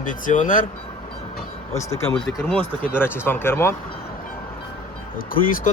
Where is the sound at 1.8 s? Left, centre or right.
Centre.